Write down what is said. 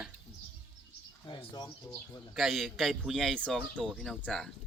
ไก่สองตัว ไก่ผู้ใหญ่สองตัวพี่น้องจ๋า